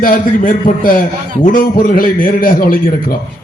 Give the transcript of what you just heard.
5,000க்கும் மேற்பட்ட உணவுப் பொருள்களை நேரடியாக வழங்கியிருக்கிறோம்.